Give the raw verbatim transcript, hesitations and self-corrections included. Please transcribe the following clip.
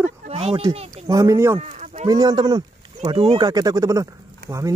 Wah, Wah, ini nih tinggal wah Minion, warna apa itu? Minion teman-teman. Waduh, kaget aku teman-teman. Wah, Minion.